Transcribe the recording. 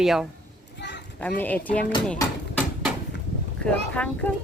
เดียว แล้วมี ATM อยู่นี่ เครื่องพังเครื่อง